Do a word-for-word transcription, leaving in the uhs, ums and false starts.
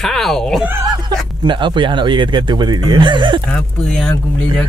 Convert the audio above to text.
How? Nak apa yang nak bagi kata-kata pada dia? Apa yang aku boleh.